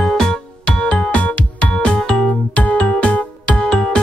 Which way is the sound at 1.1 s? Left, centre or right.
Left.